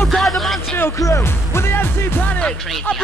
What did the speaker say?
Outside the Mansfield crew with the MC Panic.